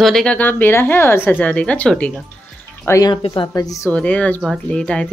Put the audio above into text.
धोने का काम मेरा है और सजाने का छोटी का। और यहाँ पे पापा जी सो रहे हैं, आज बहुत लेट आए थे।